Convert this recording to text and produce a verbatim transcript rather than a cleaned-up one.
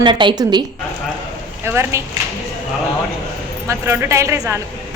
అన్నట్టు అవుతుంది. ఎవరిని? మాకు రెండు టైలరే చాలు.